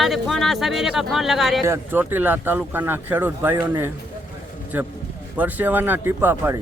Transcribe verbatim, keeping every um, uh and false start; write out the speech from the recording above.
Phone आज सवेरे का फोन लगा रहे। ચોટીલા તાલુકાના ખેડૂત ભાઈઓને જે પરસેવાના ટીપા પાડી.